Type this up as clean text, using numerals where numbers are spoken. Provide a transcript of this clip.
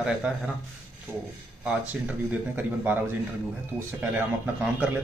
रहता है ना। तो आज इंटरव्यू देते हैं, करीबन 12 बजे इंटरव्यू है, तो उससे पहले हम अपना काम कर लेते।